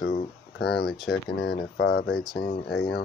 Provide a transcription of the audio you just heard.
Currently checking in at 5:18 a.m.